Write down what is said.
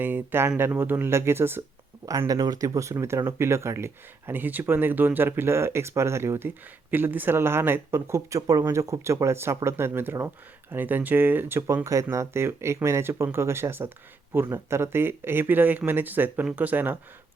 आणि त्या अंड्यांमधून लगेचच अंड्यांवरती बसून मित्रांनो पिलं काढली. आणि हिची पण एक 2-4 पिलं एक्सपायर झाली होती. पिलं दिसायला लहान आहेत पण खूप चपळ म्हणजे खूप चपळ आहेत, सापडत नाहीत मित्रांनो. आणि त्यांचे जे पंख आहेत ना ते 1 महिन्याचे पंख कसे असतात पूर्ण, तर ते हे पिलं 1 महिन्याचेच आहेत, पण कसं आहे ना.